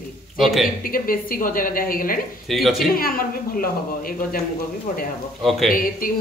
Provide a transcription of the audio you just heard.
ଟିକେ ବେଶୀ ଗଜା ଗଜା ହେଇଗଲାଣି। ଠିକ ଅଛି। କିଛି ନାହିଁ, ଆମର ବି ଭଲ ହବ, ଏ ଗଜା ମୁଗ ବି ବଢିଆ ହବ। ଏତିକି।